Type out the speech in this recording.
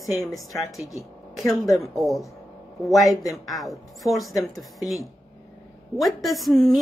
Same strategy. Kill them all, wipe them out, force them to flee. What does mean?